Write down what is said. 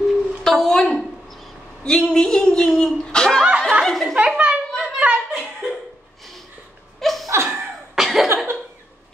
ตูน ยิงนี้ยิงยิงยิง ไม่มัน